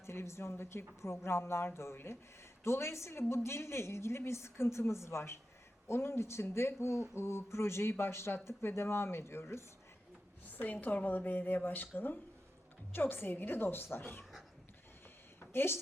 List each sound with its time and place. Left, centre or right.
0.0 s speech: left
10.6 s a woman's voice: left
15.5 s a woman's voice: left